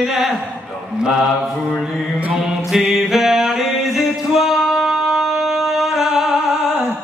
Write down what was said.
L'homme a voulu monter vers les étoiles.